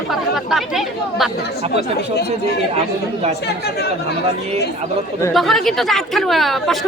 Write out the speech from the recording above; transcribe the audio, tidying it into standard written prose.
কথাবার্তা আপনি বাদ দেন। আপু, একটা বিষয় হচ্ছে যে এর আগে কিন্তু জায়েদ খানের সাথে একটা ঝামেলা নিয়ে আদালত পর্যন্ত তখন কিন্তু জায়েদ খান পাশ।